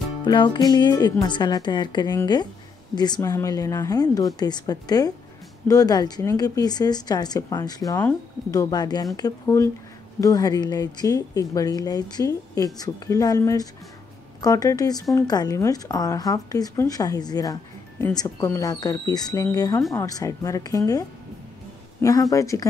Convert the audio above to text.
पुलाव के लिए एक मसाला तैयार करेंगे जिसमें हमें लेना है 2 तेज़पत्ते, 2 दालचीनी के पीसेस, 4 से 5 लौंग, 2 बादियान के फूल, 2 हरी इलायची, 1 बड़ी इलायची, 1 सूखी लाल मिर्च, क्वार्टर टीस्पून काली मिर्च और हाफ टी स्पून शाही ज़ीरा। इन सबको मिलाकर पीस लेंगे हम और साइड में रखेंगे। यहाँ पर चिकन।